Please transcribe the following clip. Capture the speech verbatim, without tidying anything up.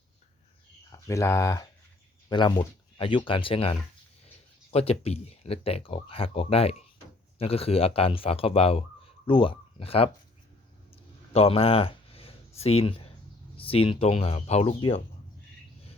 เวลา เวลาหมดอายุการใช้งาน ก็จะปริและแตกออกหักออกได้ นั่นก็คืออาการฝาครอบวาล์วรั่วนะครับ ต่อมา ซีล ซีลตรงเพลาลูกเบี้ยว